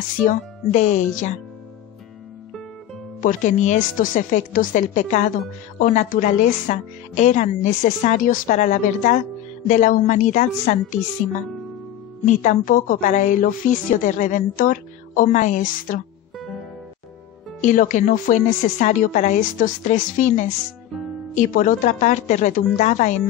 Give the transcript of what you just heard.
De ella. Porque ni estos efectos del pecado o naturaleza eran necesarios para la verdad de la humanidad santísima, ni tampoco para el oficio de Redentor o Maestro. Y lo que no fue necesario para estos tres fines, y por otra parte redundaba en